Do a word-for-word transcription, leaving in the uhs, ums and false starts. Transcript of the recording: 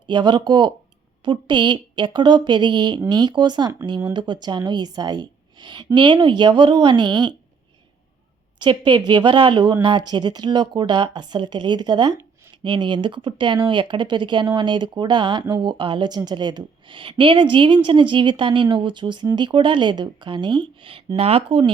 ఎవరికో పుట్టి ఎక్కడో పెరిగి నీకోసం నీ ముందుకొచ్చాను ఈ సాయి. నేను ఎవరు అని చెప్పే వివరాలు నా చరిత్రలో కూడా అస్సలు తెలియదు కదా. నేను ఎందుకు పుట్టాను, ఎక్కడ పెరిగాను అనేది కూడా నువ్వు ఆలోచించలేదు. నేను జీవించిన జీవితాన్ని నువ్వు చూసింది కూడా లేదు. కానీ నాకు.